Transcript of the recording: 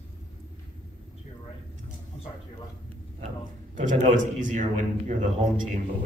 To your right. I'm sorry, to your left. Coach, I know it's easier when you're the home team, but